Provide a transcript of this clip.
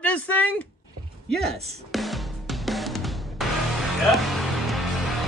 This thing? Yes. Yep.